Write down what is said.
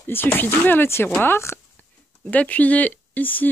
Il suffit d'ouvrir le tiroir, d'appuyer ici.